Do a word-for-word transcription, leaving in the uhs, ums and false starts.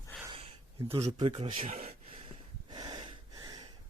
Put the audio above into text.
І дуже прикро, що.